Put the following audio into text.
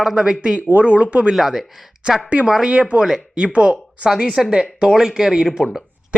നടന്ന വ്യക്തി ഒരു ഉളുപ്പുമില്ലാതെ ചട്ടി മറിയെ പോലെ ഇപ്പോൾ സതീശന്റെ തോളിൽ കയറി ഇരിപ്പുണ്ട്.